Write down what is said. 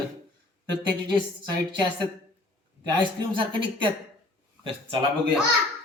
तर त्याचे जे साईडचे असतात ते आईस्क्रीम सारखे निघतात. तर चला बघूया.